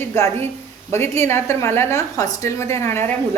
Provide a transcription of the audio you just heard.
गादी बघितली ना, तर मला ना हॉस्टेलमध्ये राहणाऱ्या मुला.